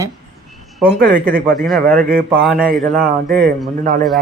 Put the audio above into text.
பொங்கல் வைக்கிறதுக்கு பார்த்தீங்கன்னா விறகு, பானை இதெல்லாம் வந்து முந்தின நாளே.